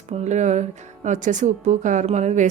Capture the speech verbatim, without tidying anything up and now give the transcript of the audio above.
స్పూన్లు వచ్చేసి ఉప్పు కారం అనేది.